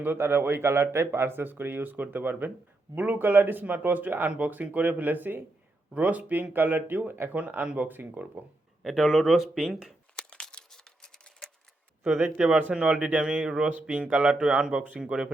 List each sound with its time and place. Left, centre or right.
0.0 s speech: right
8.8 s speech: centre
10.2 s crumpling: centre
11.0 s a sound: centre
12.7 s speech: centre